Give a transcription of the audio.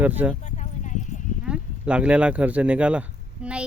खर्च? हं? लागलेला खर्च निघाला? नाही.